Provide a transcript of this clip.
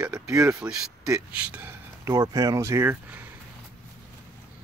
Got the beautifully stitched door panels here.